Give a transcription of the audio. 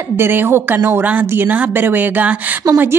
Ndĩrehoka no ũrathiĩ na mbere wega. Mama.